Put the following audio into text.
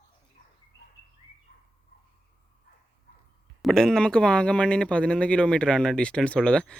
ഇവിടെ നമുക്ക് വാഗമണ്ണിന് 11 കിലോമീറ്ററാണ് ഡിസ്റ്റൻസ് ഉള്ളത്.